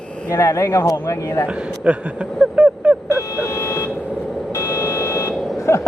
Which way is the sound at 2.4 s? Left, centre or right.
Centre.